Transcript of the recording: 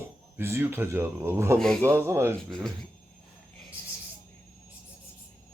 Bizi yutacaktı vallahi, nasıl ağzını açtı.